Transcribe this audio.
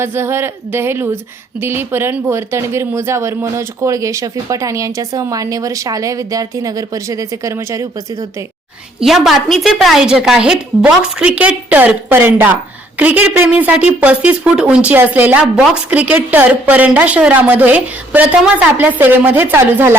मजहर दहेलूज, दिलीप रणभोर, तन्वीर मुजावर, मनोज कोळगे, शफी पठाण यांच्यासह मान्यवर, शालेय विद्यार्थी, नगर परिषदेचे कर्मचारी उपस्थित होते. या बातमीचे प्रायोजक आहेत box cricket turf Paranda. Cricket प्रेमींसाठी 35 फूट उंची असलेला box cricket turf Paranda शहरामध्ये प्रथमच आपल्या सेवेमध्ये चालू झाला.